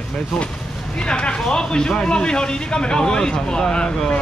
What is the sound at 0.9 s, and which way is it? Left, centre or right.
A man's voice, centre.